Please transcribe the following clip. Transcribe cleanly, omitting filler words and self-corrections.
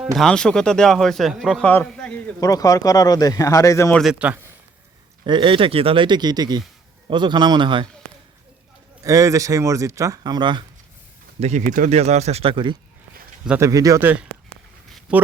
ধান শুকোতে দেওয়া হয়েছে প্রখর প্রখর করা রোদে। আর এই যে মসজিদটা, এইটা কি তাহলে? এইটা কি? এইটা কি অজুখানা মনে হয়। এই যে সেই মসজিদটা, আমরা দেখি ভিতর দিয়ে যাওয়ার চেষ্টা করি যাতে ভিডিওতে।